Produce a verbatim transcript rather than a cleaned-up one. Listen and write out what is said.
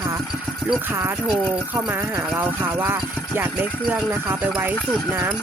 ลูกค้าโทรเข้ามาหาเราค่ะว่าอยากได้เครื่องนะคะ ไปไว้สูบน้ำ